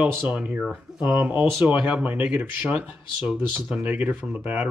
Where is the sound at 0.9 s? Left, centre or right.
Centre.